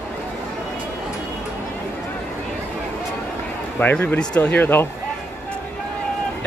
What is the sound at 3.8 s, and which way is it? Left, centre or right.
Speech, left.